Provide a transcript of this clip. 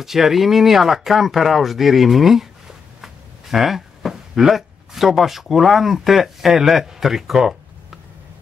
A Rimini, alla Camper House di Rimini, letto basculante elettrico.